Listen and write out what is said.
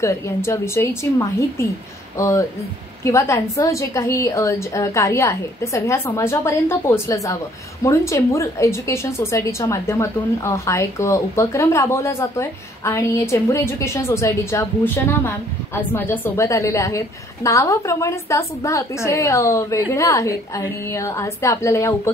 यांच्याविषयीची माहिती किंवा त्यांचं जे काही कार्य आहे ते सगळ्या समाजापर्यंत पोहोचलं जावं म्हणून चेंबूर एज्युकेशन सोसायटीच्या माध्यमातून हा एक उपक्रम राबवला जातोय. आणि चेंबूर एज्युकेशन सोसायटीच्या भूषणा मॅम आज माझ्यासोबत आलेल्या आहेत. नावाप्रमाणेच त्या सुद्धा अतिशय वेगळ्या आहेत आणि आज त्या आपल्याला या